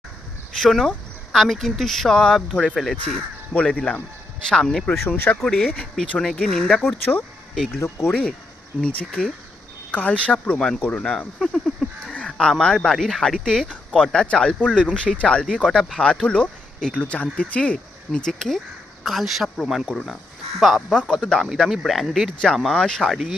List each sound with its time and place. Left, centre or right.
0.6 s speech: centre
3.5 s speech: centre
4.9 s speech: left
5.5 s speech: centre
6.8 s speech: left
8.9 s speech: left
11.3 s livestock: centre
12.2 s speech: centre
15.6 s speech: centre
16.2 s speech: centre
21.2 s speech: centre
21.7 s speech: centre
22.7 s speech: centre